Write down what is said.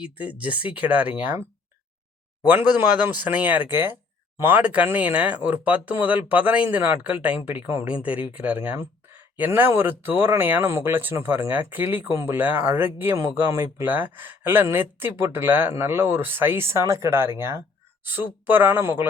இது ஜெஸ்ஸி கிடாரிங்க. 9 மாதம் சினையாக இருக்குது. மாடு கண்ணு என ஒரு 10 முதல் 15 நாட்கள் டைம் பிடிக்கும் அப்படின்னு தெரிவிக்கிறாருங்க. என்ன ஒரு தோரணையான முகலட்சணம் பாருங்கள். கிளி கொம்பில் அழகிய முக அமைப்பில் நல்ல நெத்தி பொட்டில் நல்ல ஒரு சைஸான கிடாரிங்க. சூப்பரான முகல.